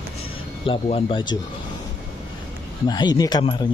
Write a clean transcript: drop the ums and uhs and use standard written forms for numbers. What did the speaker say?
Labuan Bajo. Nah, ini kamarnya.